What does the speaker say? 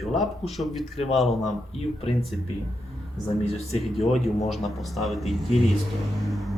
Лапку, щоб відкривало нам, і в принципі замість ось цих діодів можна поставити і тірістор.